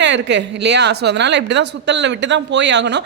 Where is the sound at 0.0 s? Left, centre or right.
Right.